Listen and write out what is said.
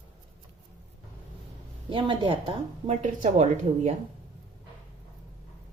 यामध्ये आता मटरचा बॉल ठेवूया.